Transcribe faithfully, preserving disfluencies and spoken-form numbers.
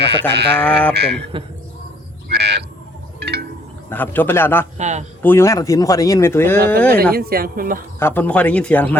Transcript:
มัสการครับผม นะครับจบไปแล้วเนาะ ค่ะ ปูอยู่งานกฐินบ่ค่อยได้ยินไหมตุ้ยเอ้ยเนาะ ได้ยินเสียงมันบ่ ครับเพิ่นบ่ค่อยได้ยินเสียงนะ